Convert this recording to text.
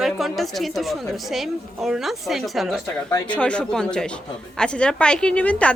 Contrast কিন্তু সুন্দর, same ওড়না সেম সালোয়ার, 650। আচ্ছা, যারা পাইকারি নেবেন তাদের।